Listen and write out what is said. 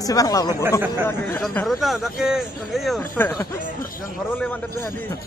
Si bang lap lo bo. Jon pharo ta, dak ke, kon eyo. Jon pharo le van det hadi.